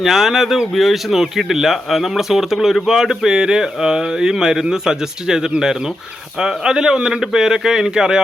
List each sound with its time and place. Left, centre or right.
0.0 s speech: centre